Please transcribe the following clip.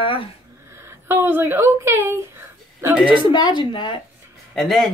I was like, okay. You can just imagine that. And then